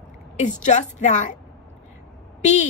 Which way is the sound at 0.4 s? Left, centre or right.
Left.